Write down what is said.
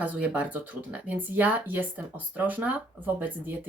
Okazuje bardzo trudne. Więc ja jestem ostrożna wobec diety.